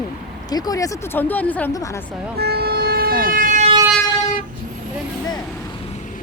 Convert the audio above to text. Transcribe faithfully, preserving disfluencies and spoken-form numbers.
길거리에서 또 전도하는 사람도 많았어요. 네. 그랬는데.